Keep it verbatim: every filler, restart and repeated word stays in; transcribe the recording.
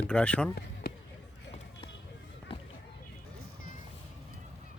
আগ্রাসন।